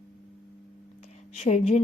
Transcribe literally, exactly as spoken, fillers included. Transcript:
Shetji.